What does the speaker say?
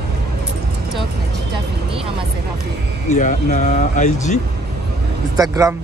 TikTok najiita Fini ama Serafin. Yeah, na IG. Instagram.